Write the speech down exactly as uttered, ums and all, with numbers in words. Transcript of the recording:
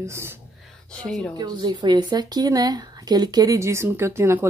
Cheirosos. O que eu usei foi esse aqui, né? Aquele queridíssimo que eu tenho na coleção.